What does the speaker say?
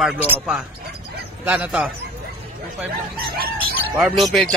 Parblo Opa. Magkano to? 2.5 lang. Parblo Pale.